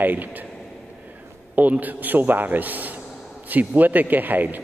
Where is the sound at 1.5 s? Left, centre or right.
Right.